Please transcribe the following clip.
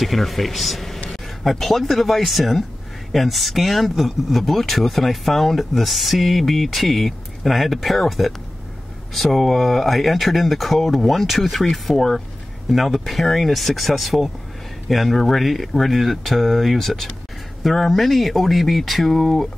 Interface. I plugged the device in and scanned the Bluetooth, and I found the CBT, and I had to pair with it. So I entered in the code 1234, and now the pairing is successful, and we're ready to use it. There are many ODB2